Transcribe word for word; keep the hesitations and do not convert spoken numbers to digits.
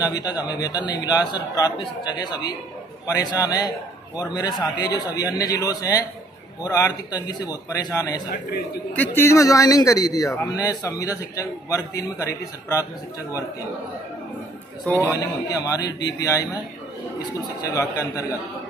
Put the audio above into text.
अभी तक हमें वेतन नहीं मिला है सर। प्राथमिक शिक्षक है, सभी परेशान हैं और मेरे साथी जो सभी अन्य जिलों से हैं और आर्थिक तंगी से बहुत परेशान है सर। किस चीज़ में ज्वाइनिंग करी थी आप? हमने संविदा शिक्षक वर्ग तीन में करी थी सर, प्राथमिक शिक्षक वर्ग तीन में तो ज्वाइनिंग हुई थी हमारी D P I में, स्कूल शिक्षा विभाग के अंतर्गत।